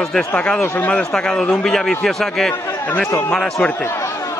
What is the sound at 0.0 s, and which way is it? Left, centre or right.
A man's voice, centre.